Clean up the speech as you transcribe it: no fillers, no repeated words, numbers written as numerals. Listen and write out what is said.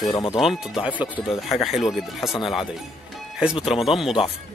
رمضان تتضاعف لك وتبقى حاجة حلوة جدا. الحسنة العادية حسبة رمضان مضاعفة.